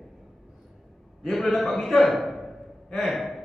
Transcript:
Dia belum dapat berita. Kan?